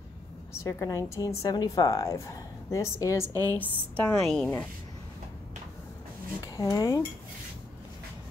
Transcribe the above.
Circa 1975. This is a Stein. Okay.